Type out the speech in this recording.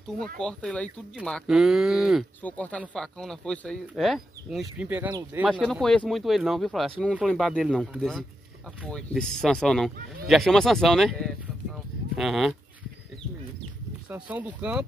Turma corta ele aí tudo de máquina. Se for cortar no facão, na foice aí, é? Um espinho pegar no dedo. Mas que eu não conheço muito ele não, viu, Flávio? Acho que não tô lembrado dele não. Desse Sansão não. Já chama Sansão, né? É, Sansão. Aham. Esse mesmo. Sansão do campo.